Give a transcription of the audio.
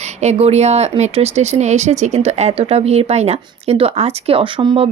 Garia metro স্টেশনে এসেছি, কিন্তু এতটা ভিড় পাই না, কিন্তু আজকে অসম্ভব।